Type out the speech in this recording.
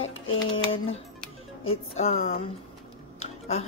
And it's